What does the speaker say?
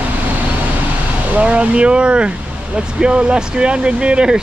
Laura Muir, let's go, last 300 meters.